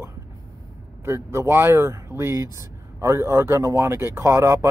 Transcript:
The wire leads are going to want to get caught up.